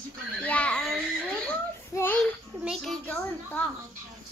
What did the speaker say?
Yeah, little thing to make it go and stop.